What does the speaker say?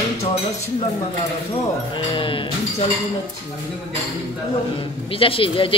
전혀 신랑만 알아서 문자를 보냈지. 미자 씨,